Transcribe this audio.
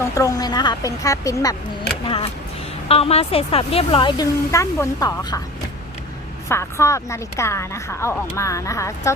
ตรงๆเลยนะคะ เป็นแค่ปริ้นแบบนี้นะคะ ออกมาเสร็จสับเรียบร้อยดึงด้านบนต่อค่ะ ฝาครอบนาฬิกานะคะ เอาออกมานะคะ เจ้า